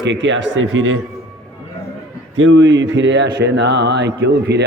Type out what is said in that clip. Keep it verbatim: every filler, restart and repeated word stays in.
কে কে আসছে ফিরে? কেউই ফিরে আসে নাই, কেউ ফিরে।